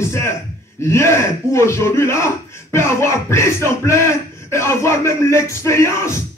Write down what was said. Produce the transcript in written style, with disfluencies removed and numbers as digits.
Hier ou aujourd'hui là, peut avoir plus d'ampleur et avoir même l'expérience.